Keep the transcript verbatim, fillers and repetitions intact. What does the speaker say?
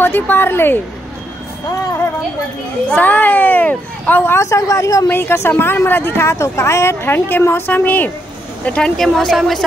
होती पार ले साहेब। और आओ संगवारी हो, मैं का सामान मला दिखा तो का है, ठंड के मौसम है तो ठंड के मौसम में।